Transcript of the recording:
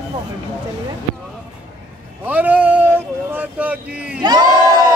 भारत माता की।